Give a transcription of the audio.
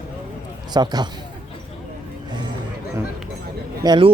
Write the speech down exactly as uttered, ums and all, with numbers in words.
เสาเก่า แม่ลูก.